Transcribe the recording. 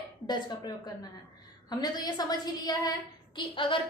Does का प्रयोग करना है। हमने तो ये समझ ही लिया है कि अगर